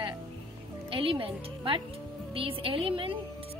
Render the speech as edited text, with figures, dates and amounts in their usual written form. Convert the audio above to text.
element, but these elements